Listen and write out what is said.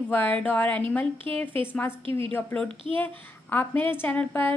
Bird और animal के face mask की वीडियो अपलोड की है। आप मेरे चैनल पर।